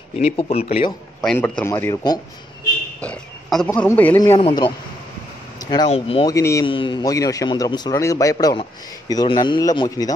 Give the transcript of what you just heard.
இனிப்பு பொருட்களையோ பயன்படுத்துகிற மாதிரி இருக்கும். அது போக ரொம்ப எளிமையான மந்திரம். ஏன்னா மோகினி விஷயம் மந்திரம்னு சொல்கிறாங்க, இது பயப்பட வேணாம். இது ஒரு நல்ல மோகினி தான்.